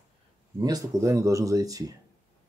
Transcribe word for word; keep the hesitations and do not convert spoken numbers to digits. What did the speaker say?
Место, куда они должны зайти.